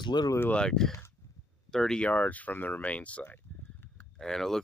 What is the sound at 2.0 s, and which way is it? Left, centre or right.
Speech, left.